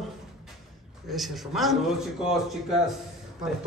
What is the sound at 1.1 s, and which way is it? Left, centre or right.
Speech, centre.